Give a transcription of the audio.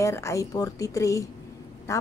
ay 43.